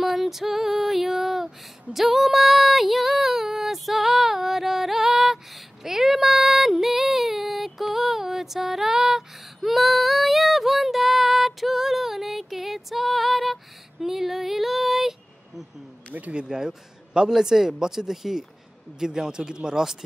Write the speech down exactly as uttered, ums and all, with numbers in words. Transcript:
मन छोयो जो माया सर र पिर मानेको छ र माया भन्दा ठुलो नै के छ र निलोइ। मिठो गीत गायो। बाबुलाई चाहिँ बच्चैदेखि गीत गाउँथ्यो, गीतमा रस थियो?